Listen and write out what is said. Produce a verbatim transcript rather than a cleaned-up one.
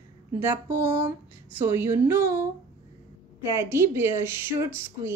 The poem, so you know. Teddy bear should squeeze.